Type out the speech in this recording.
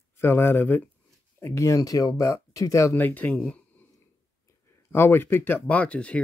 Fell out of it again till about 2018. I always picked up boxes here.